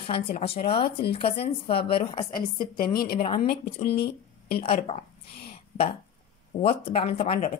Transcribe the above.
خانة العشرات ال cousins، فبروح أسأل الستة مين ابن عمك، بتقول لي الأربعة. What بعمل طبعا ربط.